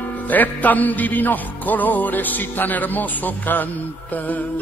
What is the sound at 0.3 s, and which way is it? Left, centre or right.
Music, left.